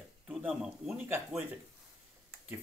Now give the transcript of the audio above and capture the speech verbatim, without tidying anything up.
Tudo à mão. A única coisa que